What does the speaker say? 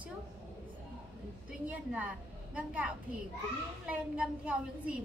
Trước. Tuy nhiên là ngâm gạo thì cũng lên ngâm theo những gì.